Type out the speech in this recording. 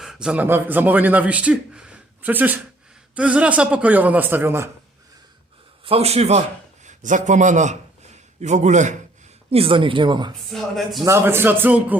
Za mowę nienawiści? Przecież to jest rasa pokojowo nastawiona. Fałszywa, zakłamana i w ogóle nic do nich nie mam. Nawet szacunku.